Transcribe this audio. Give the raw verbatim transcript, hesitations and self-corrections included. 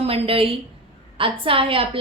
मंडळी, आजचा आहे आपला.